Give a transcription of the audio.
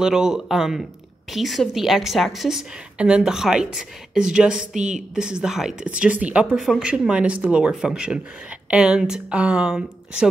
Little piece of the x-axis, and then the height is just this is the height. It's just the upper function minus the lower function. And so